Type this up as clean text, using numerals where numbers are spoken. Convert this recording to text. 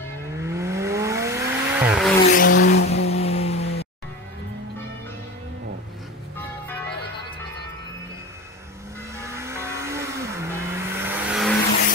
(no speech)